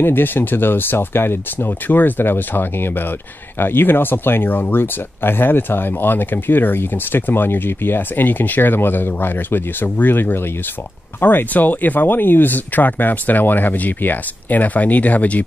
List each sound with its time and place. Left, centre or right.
0.0 s speech: left
1.9 s speech: left